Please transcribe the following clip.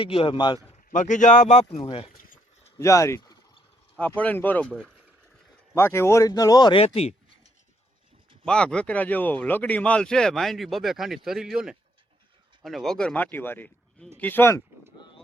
ગયો હે માલ. બાકી જો આ બાપનું હે, જા આ રીત આ પડે ને બરોબર. બાકી ઓરિજિનલ હો રેતી બાઘ વેકરા જેવો લગડી માલ છે. માંડવી બબે ખાંડી તરી લ્યો ને અને વગર માટી વાળી. કિશન.